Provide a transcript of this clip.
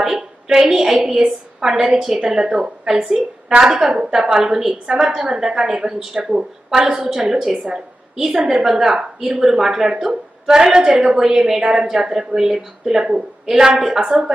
Trainee IPS Pandari చేతన్లతో కలిసి రాధికా గుప్తా పాల్గొని సమర్థవంతంగా నిర్వహించుటకు పలు సూచనలు చేశారు. ఈ సందర్భంగా ఇరువురు మాట్లాడుతూ త్వరలో జరగబోయే మేడారం జాతరకు వెళ్లే భక్తులకు ఎలాంటి అసౌకర్యం